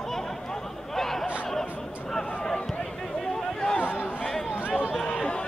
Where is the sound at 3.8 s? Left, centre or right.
Left.